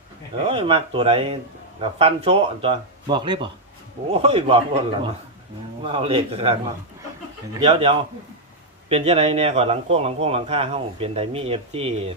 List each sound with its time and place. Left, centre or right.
0.4 s a man's voice: right